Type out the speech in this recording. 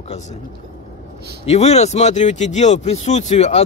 Доказы. И вы рассматриваете дело в присутствии.